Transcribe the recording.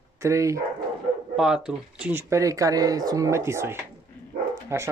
3, 4, 5 perechi care sunt metisuri. Așa.